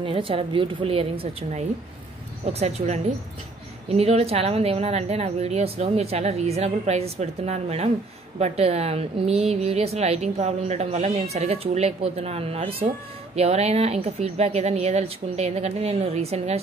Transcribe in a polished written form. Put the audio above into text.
నేను చాలా beautiful ear rings వచ్చున్నాయి, ఒకసారి చూడండి. ఇన్ని రోజులు చాలామంది ఏమన్నారంటే నా వీడియోస్లో మీరు చాలా రీజనబుల్ ప్రైసెస్ పెడుతున్నారు మేడం, బట్ మీ వీడియోస్లో లైటింగ్ ప్రాబ్లం ఉండటం వల్ల మేము సరిగ్గా చూడలేకపోతున్నాం అన్నారు. సో ఎవరైనా ఇంకా ఫీడ్బ్యాక్ ఏదైనా ఇవ్వదలుచుకుంటే, ఎందుకంటే నేను రీసెంట్గా